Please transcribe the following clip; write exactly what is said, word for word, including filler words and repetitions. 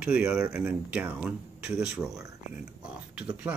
To the other, and then down to this roller, and then off to the plow.